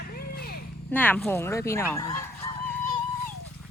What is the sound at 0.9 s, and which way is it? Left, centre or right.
Speech, centre.